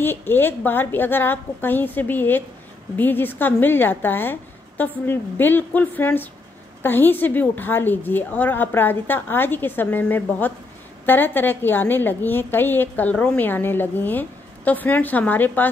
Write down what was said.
ये एक बार भी अगर आपको कहीं से भी एक बीज इसका मिल जाता है तो बिल्कुल फ्रेंड्स कहीं से भी उठा लीजिए। और अपराजिता आज के समय में बहुत तरह तरह की आने लगी हैं, कई एक कलरों में आने लगी हैं। तो फ्रेंड्स हमारे पास।